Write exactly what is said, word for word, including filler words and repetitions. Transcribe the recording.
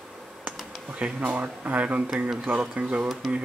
Okay, you know what? I don't think a lot of things are working here.